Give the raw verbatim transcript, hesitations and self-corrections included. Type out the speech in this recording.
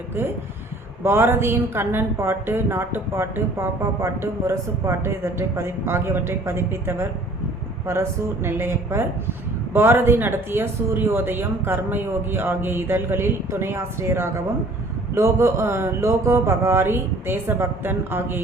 இருக்கு. பாரதியின் கண்ணன் பாட்டு, நாட்டுப்பாட்டு, பாப்பா பாட்டு, முரசுப்பாட்டு இதற்றை பதி ஆகியவற்றை பதிப்பித்தவர் பரசு நெல்லையப்பர். பாரதி நடத்திய சூரியோதயம், கர்மயோகி ஆகிய இதழ்களில் துணையாசிரியராகவும், லோகோ லோகோபகாரி, தேசபக்தன் ஆகிய.